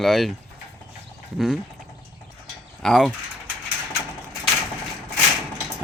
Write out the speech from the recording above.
เลย เอา